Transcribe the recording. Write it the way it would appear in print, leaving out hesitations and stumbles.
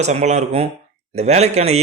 சம்பளம் இருக்கும். இந்த வேலைக்கான